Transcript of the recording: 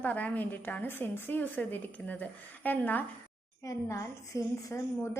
പറയാൻ വേണ്ടിയിട്ടാണ് since use ചെയ്തിരിക്കുന്നത്. എന്നാൽ സിൻസ് മുതൽ.